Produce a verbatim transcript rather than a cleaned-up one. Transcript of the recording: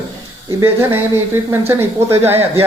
એ બે છે ને એની ટ્રીટમેન્ટ છે ને એ પોતે જ અહીંયા ધ્યાન.